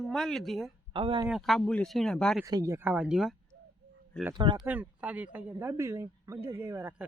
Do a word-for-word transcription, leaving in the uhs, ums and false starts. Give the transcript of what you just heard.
મારી લીધી છે. હવે અહીંયા કાબુલી સીણા ભારી થઈ ગયા ખાવા જેવા, એટલે થોડા ખાઈને તાજી તાજી દાબી લઈ મજા જ આવ્યા રાખે.